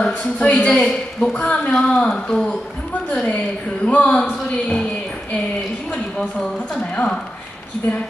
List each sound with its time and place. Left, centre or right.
0.0 s speech: centre
6.8 s speech: centre